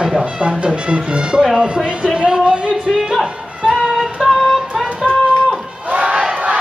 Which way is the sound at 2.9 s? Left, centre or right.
Centre.